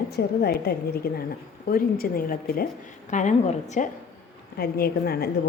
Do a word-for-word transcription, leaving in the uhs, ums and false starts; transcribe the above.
ചെറുതായിട്ട് അരിഞ്ഞിരിക്കുന്നതാണ്. ഒരു ഇഞ്ച് നീളത്തിൽ കനം കുറച്ച് അരിഞ്ഞേക്കുന്നതാണ്. ഇതുപോലെ.